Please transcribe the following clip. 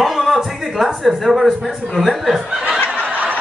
No, no, no, take the glasses. They're very expensive, los lentes.